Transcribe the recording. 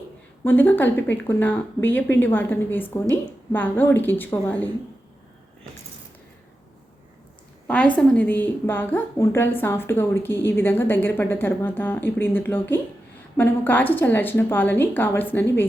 ముందుగా కలిపి పెట్టుకున్న బియ్యపిండి వాటర్ని వేసుకొని బాగా ఉడికించుకోవాలి. పాయసం అనేది బాగా ఉండ్రాలు సాఫ్ట్గా ఉడికి ఈ విధంగా దగ్గర పడ్డ తర్వాత ఇప్పుడు ఇందులోకి మనము కాచి చల్లార్చిన పాలని కావాల్సినన్ని.